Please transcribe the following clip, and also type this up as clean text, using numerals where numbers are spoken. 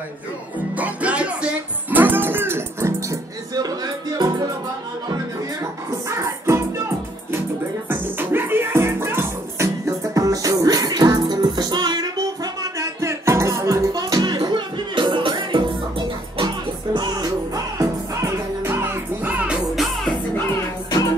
Like sex. Is it pull up on them here? Alright, come down. Ready again now. Ready. Oh, you move from under 10 now, man. But pull up in here now. Ready? 1, 1, 1, 1, 1, 1, 1.